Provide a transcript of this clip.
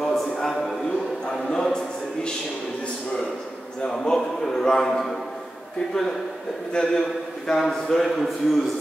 About the other. You are not the issue in this world. There are more people around you. People, let me tell you, becomes very confused.